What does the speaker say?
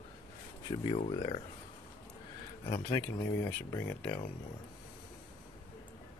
Should be over there. And I'm thinking maybe I should bring it down more.